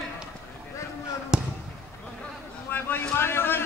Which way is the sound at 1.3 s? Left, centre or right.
Centre.